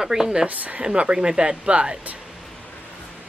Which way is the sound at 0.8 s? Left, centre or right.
Right.